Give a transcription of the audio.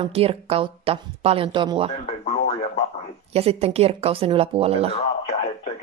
Kirkkautta, paljon tomua. Then the glory above it. Ja sitten kirkkaus sen yläpuolella. The rapture had taken